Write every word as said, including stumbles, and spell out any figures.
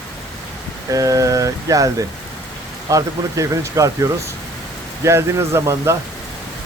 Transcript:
Ee, geldi. Artık bunun keyfini çıkartıyoruz. Geldiğiniz zaman da.